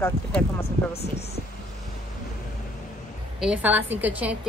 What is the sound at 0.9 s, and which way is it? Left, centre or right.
Speech, left.